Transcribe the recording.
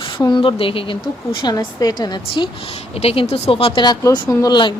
সুন্দর দেখে কিন্তু কুশনের সেট এনেছি। এটা কিন্তু সোফাতে রাখলেও সুন্দর লাগবে।